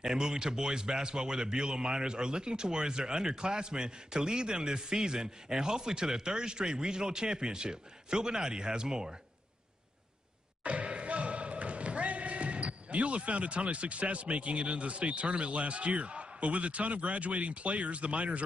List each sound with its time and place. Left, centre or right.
0.0 s a man's voice: centre
10.6 s speech: right